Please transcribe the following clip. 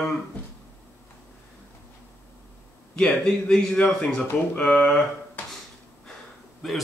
Yeah, these are the other things I bought. It was